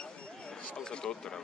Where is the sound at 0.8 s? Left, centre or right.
Left.